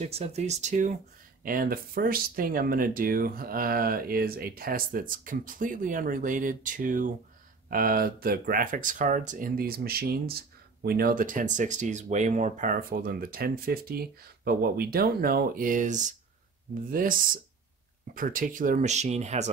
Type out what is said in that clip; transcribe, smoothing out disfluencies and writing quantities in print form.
Of these two. And the first thing I'm going to do is a test that's completely unrelated to the graphics cards in these machines. We know the 1060 is way more powerful than the 1050, but what we don't know is this particular machine has a